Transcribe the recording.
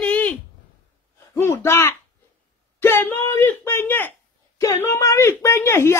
ni. Rhunmwuda, ke ne ọ rhie ikpẹyẹn, ke ne ọ ma rhie ikpẹyẹn hia.